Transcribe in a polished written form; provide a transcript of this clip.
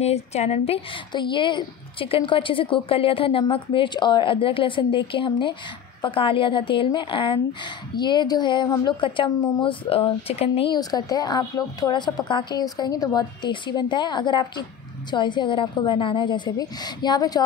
Channel पे। तो ये चिकन को अच्छे से कुक कर लिया था, नमक मिर्च और अदरक लहसुन दे के हमने पका लिया था तेल में। एंड ये जो है हम लोग कच्चा मोमोज़ चिकन नहीं यूज़ करते हैं, आप लोग थोड़ा सा पका के यूज़ करेंगे तो बहुत टेस्टी बनता है। अगर आपकी चॉइस है, अगर आपको बनाना है जैसे भी। यहाँ पे।